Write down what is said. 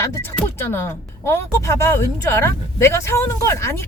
나한테 찾고 있잖아. 어, 그거 봐봐. 왠 줄 알아? 내가 사오는 걸 아니.